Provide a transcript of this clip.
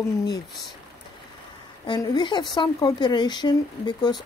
Needs. And we have some cooperation because